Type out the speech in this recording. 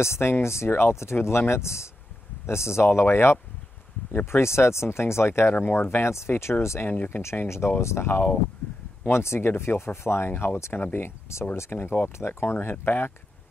Things, your altitude limits, this is all the way up. Your presets and things like that are more advanced features, and you can change those to how, once you get a feel for flying, how it's going to be. So we're just going to go up to that corner, hit back.